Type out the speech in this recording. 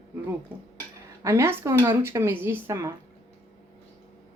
В руку. А м'яско вона ручками з'їсть сама.